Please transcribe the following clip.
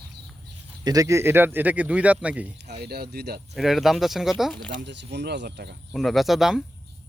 এটা কি দুই দাঁত নাকি? হ্যাঁ, এটা দুই দাঁত। এটা দাম চাচ্ছেন কত? এটা দাম চাচ্ছি 15,000 টাকা। 15। বেচার দাম?